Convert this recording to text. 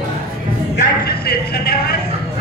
Gaitu se tsenewas.